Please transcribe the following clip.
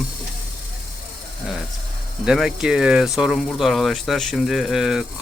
Evet. Demek ki sorun burada arkadaşlar. Şimdi.